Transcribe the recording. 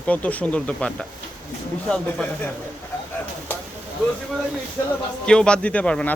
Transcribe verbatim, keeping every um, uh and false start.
কত সুন্দর দোপাট্টা, বিশাল দোপাট্টা থাকবে, কেউ বাদ দিতে পারবে না।